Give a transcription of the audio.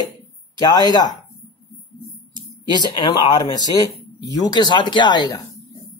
क्या आएगा? इस MR में से U के साथ क्या आएगा?